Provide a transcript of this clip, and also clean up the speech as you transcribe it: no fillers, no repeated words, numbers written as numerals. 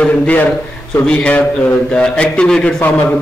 Present there. So we have the activated form of